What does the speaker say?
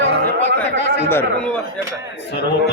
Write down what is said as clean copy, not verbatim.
बरं. सर्व.